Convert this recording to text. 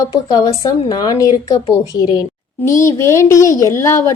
கவசம் நான் இருக்கப் போகிறேன். நீ வேண்டிய எல்லாவற்றையும்.